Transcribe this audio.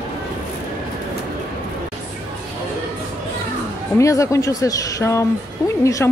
У меня закончился шампунь, не шампунь.